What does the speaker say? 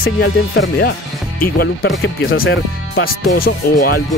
Señal de enfermedad. Igual un perro que empieza a ser pastoso o algo.